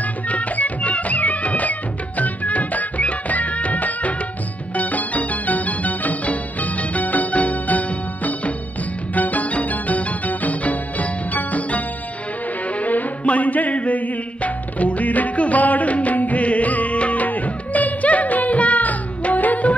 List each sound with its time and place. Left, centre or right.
0.0 s music: left